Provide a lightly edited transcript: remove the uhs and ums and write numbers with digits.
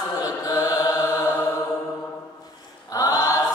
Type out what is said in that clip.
Tău.